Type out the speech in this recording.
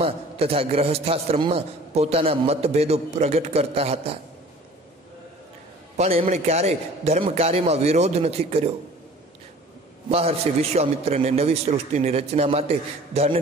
તથા ગ્રહસ્થાશ્રમમાં પોતાના મતભેદો પ્રગટ કરતા હતા, પણ એમણે ક્યારેય ધર્મ કાર્યમાં વિરોધ નથી કર્યો. મહર્ષિ વિશ્વામિત્રને નવી સૃષ્ટિની રચના માટે ધન